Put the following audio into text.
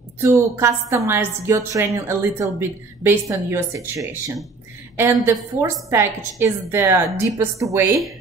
to customize your training a little bit based on your situation. And the fourth package is the deepest way.